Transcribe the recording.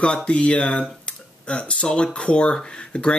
Got the solid core.